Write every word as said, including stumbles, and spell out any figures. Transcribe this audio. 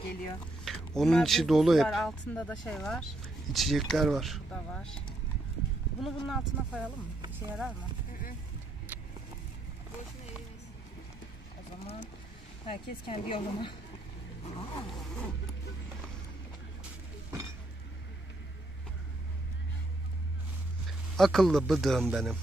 Geliyor. Bunlar Onun içi dolu hep. Var, altında da şey var. İçecekler var. Bu da var. Bunu bunun altına koyalım mı? İşe yarar mı? Hı hı. Boşuna erimesin. O zaman herkes kendi yoluna. Akıllı bıdığım benim.